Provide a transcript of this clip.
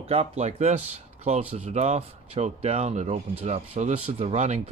Up like this, closes it off, choke down, it opens it up. So this is the running